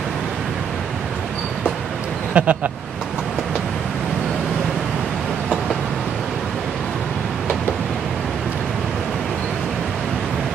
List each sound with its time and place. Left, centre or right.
2.3 s speech: right